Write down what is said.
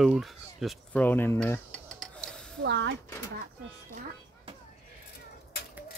Food just thrown in there. Fly about to scat.